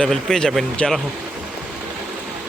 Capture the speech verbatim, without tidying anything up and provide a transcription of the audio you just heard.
পেয়ে যাবেন। যারা।